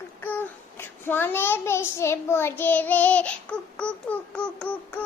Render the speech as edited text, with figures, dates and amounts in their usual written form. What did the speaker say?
কুকু, মনে বেশে বজে রে, কুকু কুকু কুকু।